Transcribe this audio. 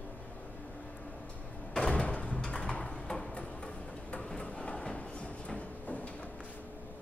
(no speech)